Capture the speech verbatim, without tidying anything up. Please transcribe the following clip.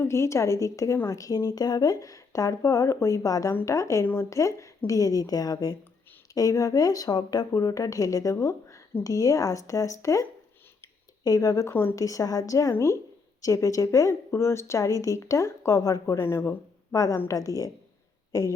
ঘি চারিদিক থেকে মাখিয়ে নিতে হবে। তারপর ওই বাদামটা এর মধ্যে দিয়ে দিতে হবে। এইভাবে সবটা পুরোটা ঢেলে দেবো। দিয়ে আস্তে আস্তে এইভাবে খুন্তির সাহায্যে আমি চেপে চেপে পুরো চারিদিকটা কভার করে নেব বাদামটা দিয়ে। এই।